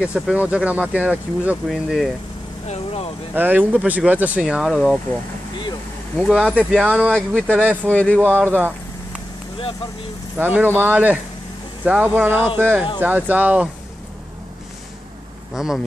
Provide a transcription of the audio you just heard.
Che sapevano già che la macchina era chiusa, quindi. Ora va bene. Comunque per sicurezza segnalo dopo. Io. Comunque andate piano, che qui i telefoni lì, guarda. Doveva farmi. Dai, meno male. Ciao, buonanotte. Ciao, ciao. Mamma mia.